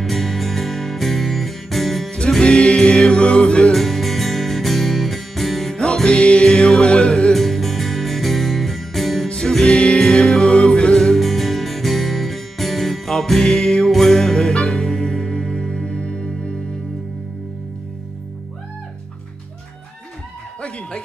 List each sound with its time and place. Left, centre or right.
0.0 s music: centre
2.4 s music: left
3.7 s music: centre
5.8 s music: centre
7.3 s music: centre
9.3 s music: centre
15.3 s music: centre